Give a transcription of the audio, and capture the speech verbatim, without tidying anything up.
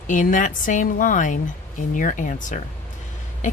In that same line in your answer. It